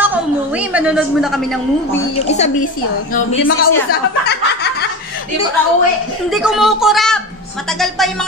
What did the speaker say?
Ako umuwi, manonood muna kami ng movie. Yung isa busy, oh. Hindi No, busy makausap. Hindi makauwi. Hindi kumukurap. Matagal pa yung mga